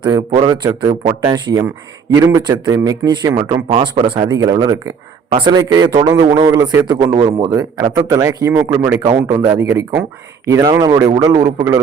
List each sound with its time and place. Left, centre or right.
0.0 s a man's voice: centre